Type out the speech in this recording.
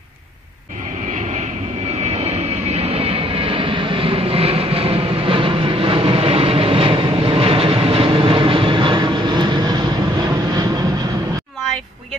Life, we get